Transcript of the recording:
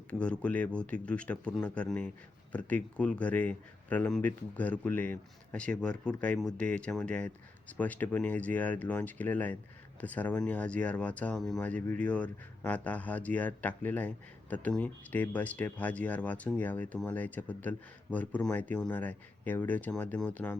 घरकुले भौतिकदृष्ट्या पूर्ण करणे, प्रतिकूल घरे, प्रलंबित घरकुले असे भरपूर काही मुद्दे याच्यामध्ये आहेत. स्पष्टपणे हे GR launch केलेला आहे. तर सर्वांनी हा GR वाचावा. मी माझ्या व्हिडिओवर आता हा GR टाकलेला आहे, तर तुम्ही step by step हा GR वाचून घ्यावे. तुम्हाला याच्याबद्दल भरपूर माहिती होणार आहे. या व्हिडिओच्या माध्यमातून.